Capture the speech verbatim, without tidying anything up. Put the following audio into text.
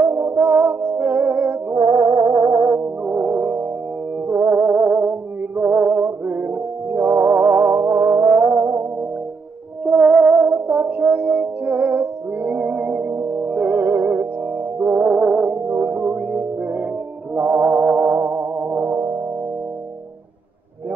Lăudați pe Domnul domnilor în veac, toți acei ce sunteți Domnului pe plac. Pe